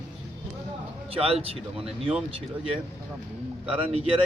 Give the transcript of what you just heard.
চাল ছিল, মানে নিয়ম ছিল যে তারা নিজেরাই।